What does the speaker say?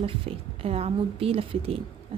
لفات، عمود بيه لفتين.